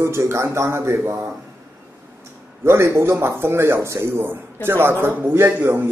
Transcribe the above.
最簡單啦，譬如話，如果你冇咗蜜蜂咧，又死喎。即係話佢每一樣。